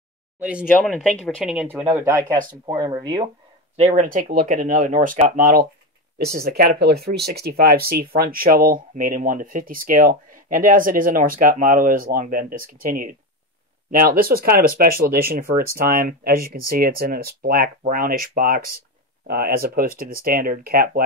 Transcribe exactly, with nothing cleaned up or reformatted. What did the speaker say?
Ladies and gentlemen, and thank you for tuning in to another Diecast Emporium review. Today we're going to take a look at another Norscot model. This is the Caterpillar three sixty-five C front shovel, made in one to fifty scale, and as it is a Norscot model, it has long been discontinued. Now, this was kind of a special edition for its time. As you can see, it's in this black brownish box, uh, as opposed to the standard cat black.